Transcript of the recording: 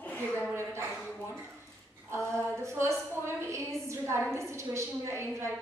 Give them whatever title you want. The first poem is regarding the situation we are in right